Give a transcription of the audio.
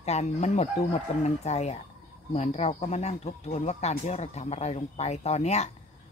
การมันหมดดูหมดกำลังใจอ่ะ เหมือนเราก็มานั่งทบทวนว่าการที่เราทำอะไรลงไปตอนเนี้ย